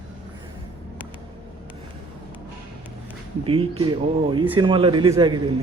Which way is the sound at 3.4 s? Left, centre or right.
Centre.